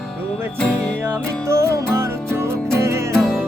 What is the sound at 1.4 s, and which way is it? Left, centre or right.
Music, right.